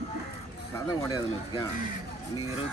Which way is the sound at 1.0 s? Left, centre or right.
Centre.